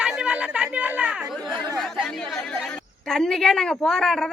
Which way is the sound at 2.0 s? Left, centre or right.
Centre.